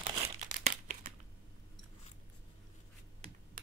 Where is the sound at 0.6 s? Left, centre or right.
Right.